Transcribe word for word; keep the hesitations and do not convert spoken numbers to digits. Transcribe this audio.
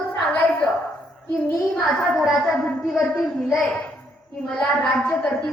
सांगायचं की मी माझ्या घराच्या भिंतीवरती लिहिलंय की मला राज्यकर्ती.